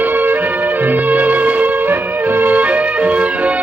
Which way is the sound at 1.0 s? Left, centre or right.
Right.